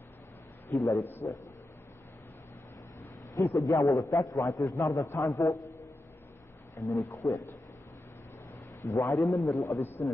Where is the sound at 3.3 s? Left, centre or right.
Left.